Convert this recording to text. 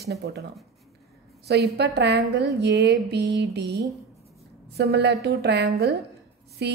போட்டலாம். So இப்போ triangle ABD similar to triangle.